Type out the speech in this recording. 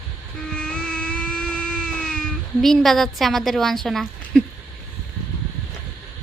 বিন বাজাচ্ছে আমাদের রোয়ান সোনা।